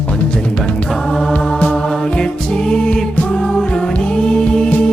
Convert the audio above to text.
언젠간 가겠지 푸른.